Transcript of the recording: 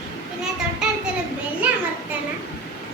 പിന്നെ തൊട്ടടുത്തുള്ള ബെല്ല് അമർത്തണം.